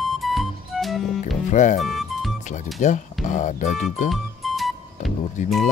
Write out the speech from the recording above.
Oke my friend, selanjutnya ada juga telur dino.